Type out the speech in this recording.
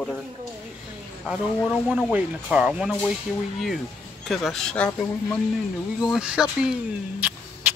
I don't want to wait in the car. I want to wait here with you. Because I shopping with my nunu. We going shopping.